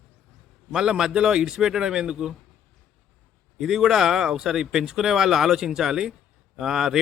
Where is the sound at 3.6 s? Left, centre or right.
Centre.